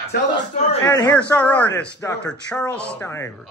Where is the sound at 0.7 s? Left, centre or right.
Centre.